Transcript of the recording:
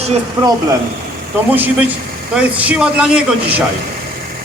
Jest problem. To musi być, to jest siła dla niego dzisiaj.